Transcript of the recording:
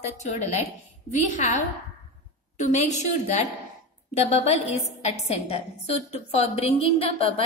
The theodolite, we have to make sure that the bubble is at center. So for bringing the bubble